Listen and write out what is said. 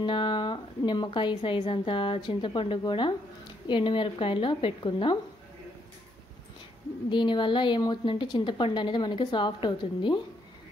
నిమ్మకాయ సైజ్ అంత చింతపండు కూడా ఎండుమిరపకాయల్లో పెట్టుకుందాం. దీనివల్ల ఏమవుతుందంటే చింతపండు అనేది మనకి సాఫ్ట్ అవుతుంది.